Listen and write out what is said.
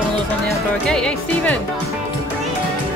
One of those on the outdoor gate. Hey, Stephen!